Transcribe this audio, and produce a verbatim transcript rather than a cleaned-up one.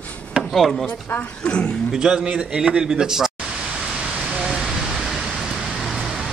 Almost. You just need a little bit of fry.